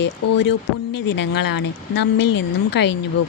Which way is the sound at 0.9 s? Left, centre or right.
Left.